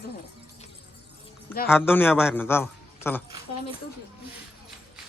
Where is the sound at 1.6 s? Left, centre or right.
Centre.